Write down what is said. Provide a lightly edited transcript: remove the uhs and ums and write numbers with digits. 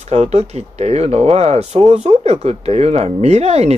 使う時っていうのは、想像力っていうのは未来に